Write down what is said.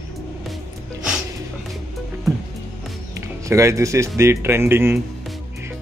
So guys, this is the trending.